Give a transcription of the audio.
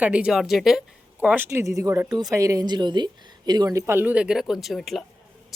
కడ్డీ జార్జెటే, కాస్ట్లీది ఇది కూడా 25 రేంజ్లోది. ఇదిగోండి పళ్ళు దగ్గర కొంచెం ఇట్లా.